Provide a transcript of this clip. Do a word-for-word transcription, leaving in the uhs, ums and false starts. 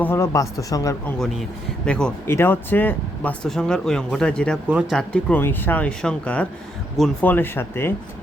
হলো বাস্তব সংখ্যার অঙ্ক নিয়ে। দেখো, এটা হচ্ছে বাস্তব সংখ্যার ওই অঙ্কটা যেটা কোনো চারটি ক্রমিক স্বাভাবিক সংখ্যার গুণফলের সাথে।